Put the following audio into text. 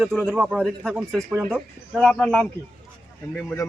তুলে ধরবো, আপনারা দেখতে থাকুন শেষ পর্যন্ত। দাদা, আপনার নাম কি? এমনি।